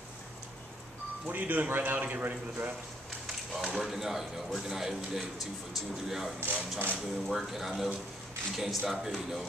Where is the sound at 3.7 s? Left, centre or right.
Centre.